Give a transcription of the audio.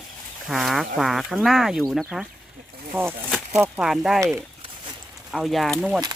ขาขวาข้างหน้าอยู่นะคะ พ่อควานได้ เอายานวด